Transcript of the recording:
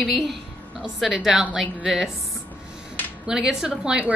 Maybe I'll set it down like this. When it gets to the point where